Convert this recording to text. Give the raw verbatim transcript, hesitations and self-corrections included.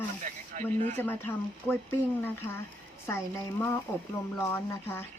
วันนี้จะมาทำกล้วยปิ้งนะคะ ใส่ในหม้ออบลมร้อนนะคะ